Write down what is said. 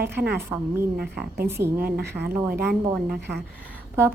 ขนาด 2 มิลนะคะ เป็นสีเงินนะคะโรยด้านบนนะคะ เพื่อ